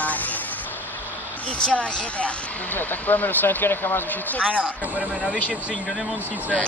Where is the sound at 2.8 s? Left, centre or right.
Left.